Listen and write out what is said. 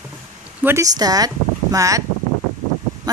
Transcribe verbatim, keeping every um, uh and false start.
What is that, Matt?